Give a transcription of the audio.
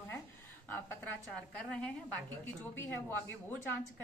है पत्राचार कर रहे हैं। बाकी की जो भी है वो आगे वो जांच।